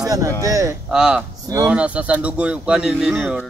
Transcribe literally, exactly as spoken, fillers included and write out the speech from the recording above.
Te. Ah, unaona sasa ndugu, kwani nini?